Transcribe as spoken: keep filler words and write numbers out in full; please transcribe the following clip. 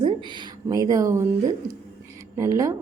மைதாவை வந்து நல்லா.